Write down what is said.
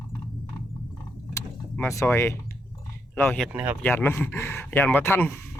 มาซอย เราเฮ็ดนะครับยานมัน ยานบ่ทัน